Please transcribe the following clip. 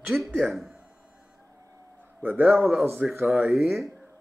Cidden. Veda'ul asdikai.